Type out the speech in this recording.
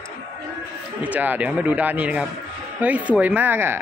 นี่จ้าเดี๋ยวให้มาดูด้านนี้นะครับ เฮ้ย สวยมากอ่ะ